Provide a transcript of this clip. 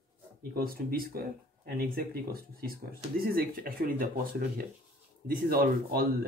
equals to b square and exactly equals to c square. So this is actually the postulate here. This is all.